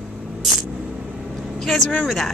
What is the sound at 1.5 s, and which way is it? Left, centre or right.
Vehicle, centre.